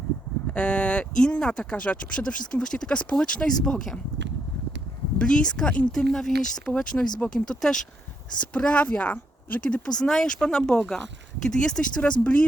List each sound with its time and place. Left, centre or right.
0.5 s speech: centre
5.1 s speech: centre